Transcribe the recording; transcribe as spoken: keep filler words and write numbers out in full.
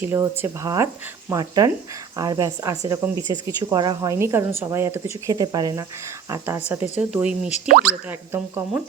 ছিল হচ্ছে ভাত, মাটন আর ব্যাস। আর সেরকম বিশেষ কিছু করা হয়নি, কারণ সবাই এত কিছু খেতে পারে না। আর তার সাথে ছিল দই মিষ্টি, এগুলো তো একদম কমন।